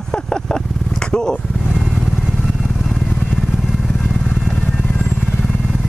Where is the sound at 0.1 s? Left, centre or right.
Centre.